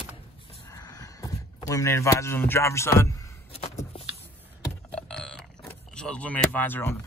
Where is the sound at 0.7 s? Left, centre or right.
Centre.